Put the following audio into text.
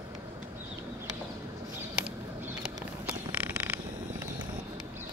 (no speech)